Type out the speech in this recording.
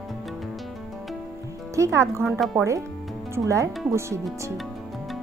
ঠিক আধ ঘন্টা পরে চুলায় বসিয়ে দিচ্ছি।